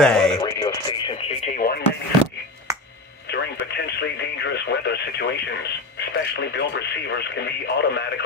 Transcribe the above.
Radio station KJ193. During potentially dangerous weather situations, specially built receivers can be automatically